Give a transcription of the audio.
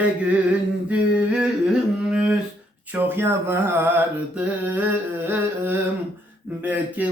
Gündüz çok yalvardım. Belki.